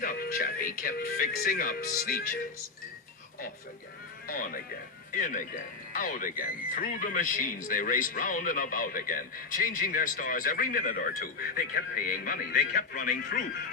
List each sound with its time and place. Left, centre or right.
0.0 s speech: left
4.3 s speech: left